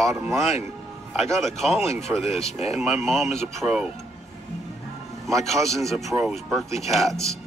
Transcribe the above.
Bottom line, I got a calling for this, man. My mom is a pro. My cousin's a pro, Berkly Catton.